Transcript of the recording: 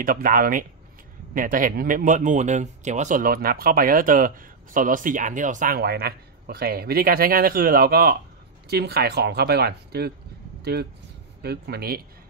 Drop down ตรงนี้ เนี่ยจะเห็นหมวดหมู่หนึ่งเขียนว่าส่วนลดนะครับเข้าไปก็จะเจอส่วนลด4อันที่เราสร้างไว้นะโอเค วิธีการใช้งานก็คือเราก็จิ้มขายของเข้าไปก่อนจึ๊กจึ๊กจึ๊กแบบนี้